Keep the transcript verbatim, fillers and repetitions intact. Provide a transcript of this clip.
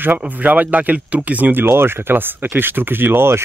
Já, já vai dar aquele truquezinho de lógica, aquelas, aqueles truques de lógica.